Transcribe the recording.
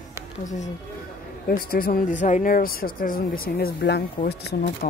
Entonces, este es un designers, este es un diseño blanco, este es uno.